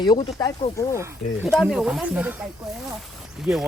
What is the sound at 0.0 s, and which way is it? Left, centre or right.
Speech, centre.